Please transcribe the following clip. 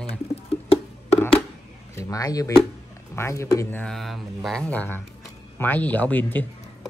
Nha. Đó. Thì máy với pin mình bán là máy với vỏ pin chứ.